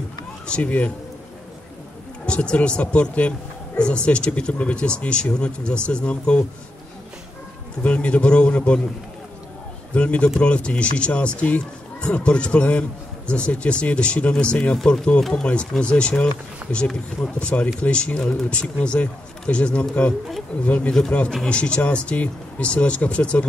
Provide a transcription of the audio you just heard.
Křivě předsedl s aportem, zase ještě by to mělo být těsnější, hodnotím zase známkou velmi dobrou nebo velmi dobrou, ale v té nižší části. A proč plhem zase těsněji delší donesení aportu, pomalej k noze šel, takže bych mu to přál rychlejší a lepší k noze, takže známka velmi dobrá v té nižší části, vysílačka před sedlem.